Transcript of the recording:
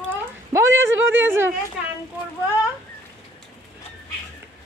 বৌদি আসো, বৌদি আসো। চান করবো।